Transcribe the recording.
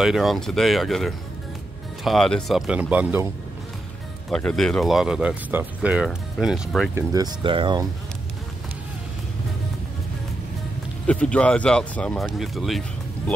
Later on today, I gotta tie this up in a bundle like I did a lot of that stuff there. Finish breaking this down. If it dries out some, I can get the leaf.